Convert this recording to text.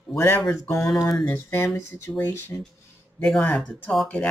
Whatever's going on in this family situation, they're going to have to talk it